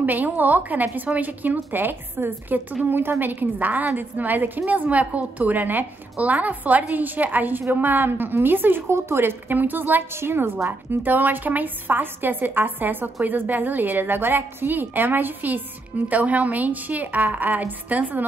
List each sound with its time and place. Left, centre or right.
0.0 s a woman's voice: right